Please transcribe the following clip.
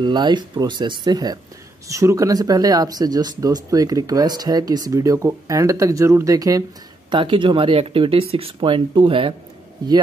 Life process से है। शुरू करने से पहले आपसे जस्ट दोस्तों एक रिक्वेस्ट है कि इस वीडियो को एंड तक जरूर देखें ताकि जो हमारी एक्टिविटी 6.2 है ये।